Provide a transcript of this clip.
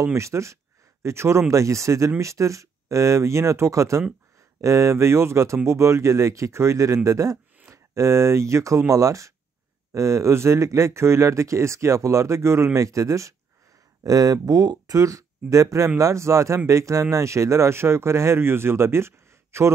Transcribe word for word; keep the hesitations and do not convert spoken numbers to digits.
Almıştır ve Çorum'da hissedilmiştir. Ee, yine Tokat'ın e, ve Yozgat'ın bu bölgedeki köylerinde de e, yıkılmalar e, özellikle köylerdeki eski yapılarda görülmektedir. E, bu tür depremler zaten beklenen şeyler. Aşağı yukarı her yüzyılda bir Çorum.